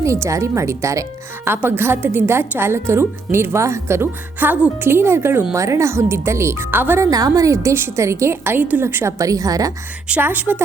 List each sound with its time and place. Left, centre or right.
0.0 s a woman's voice: right
1.5 s a woman's voice: right
4.4 s a woman's voice: right
7.0 s a woman's voice: right
9.1 s a woman's voice: right
10.2 s a woman's voice: right